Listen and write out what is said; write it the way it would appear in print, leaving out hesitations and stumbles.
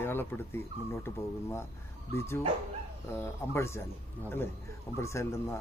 അടയാളപ്പെടുത്തി മുന്നോട്ട് പോകുന്ന ബിജു അമ്പഴച്ചാൽ അല്ലേ? അമ്പഴച്ചാലിൽ എന്ന